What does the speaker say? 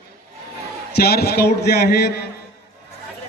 चार स्काउट जे आहेत.